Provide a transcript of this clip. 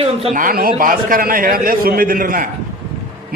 ನಾನು ಭಾಸ್ಕರನ ಹೇಳದ್ಲೆ ಸುಮ್ಮಿದ್ದೀನ್ರಿ ನಾ.